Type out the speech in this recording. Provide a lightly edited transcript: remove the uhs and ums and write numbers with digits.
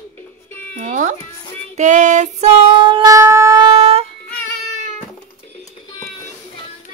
어? That's all.